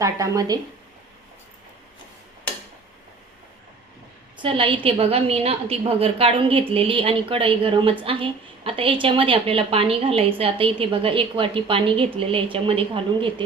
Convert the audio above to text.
ताटामध्ये. चला इथे बघा मी ना ती भगर काढून घेतलेली आणि कढई गरमच आहे. आता याच्यामध्ये आपल्याला पाणी घालायचं. आता इथे बघा एक वाटी पाणी घेतलेलं आहे, याच्यामध्ये घालून घेते.